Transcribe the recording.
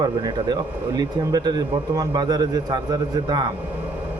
পারবেন এটা দিয়ে। লিথিয়াম ব্যাটারির বর্তমান বাজারে যে চার্জারের যে দাম,